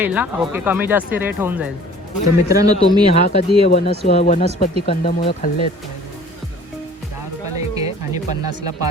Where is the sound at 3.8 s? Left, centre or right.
Centre.